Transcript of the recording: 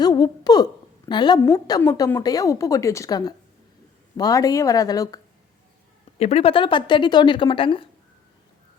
உப்பு நல்லா மூட்டை மூட்டை மூட்டையாக உப்பு கொட்டி வச்சுருக்காங்க, வாடையே வராத அளவுக்கு. எப்படி பார்த்தாலும் 10 அடி தோண்டி இருக்க மாட்டாங்க.